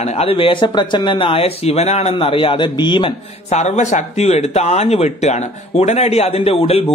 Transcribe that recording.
അത് വേഷപ്രച്ഛന്നനായ ശിവനാണെന്നറിയാതെ ഭീമൻ സർവശക്തിയും എടുത്ത് ആഞ്ഞു വെട്ടുകയാണ്. ഉടനടി അതിന്റെ ഉടൽ